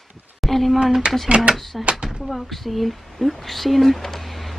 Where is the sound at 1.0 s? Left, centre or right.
Right.